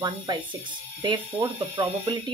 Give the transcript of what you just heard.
1 by 6. Therefore, the probability